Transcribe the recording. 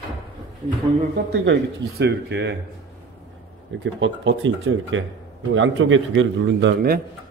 여기 껍데기가 이렇게 있어요. 이렇게 버튼 있죠. 이렇게 양쪽에 두 개를 누른 다음에.